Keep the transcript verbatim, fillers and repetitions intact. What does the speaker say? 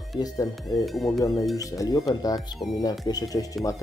Jestem umówiony już z Eliopem, tak jak wspominałem w pierwszej części materiału.